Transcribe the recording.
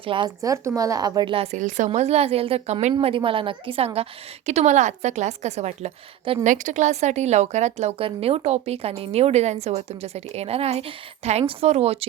Class जर तुम्हाला आवडला असेल, समजला असेल, तर कमेंटमध्ये मला नक्की सांगा की तुम्हाला आजचा क्लास कसं वाटलं. तर नेक्स्ट क्लाससाठी लवकरात लवकर न्यू टॉपिक आणि न्यू डिझाईनसोबत तुमच्यासाठी येणार आहे. Thanks for watching.